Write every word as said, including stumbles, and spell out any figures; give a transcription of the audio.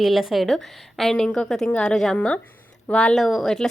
వీళ్ళ side. And ఇంకొక thing, ఆ రోజు అమ్మ వాళ్ళు ఎట్లా.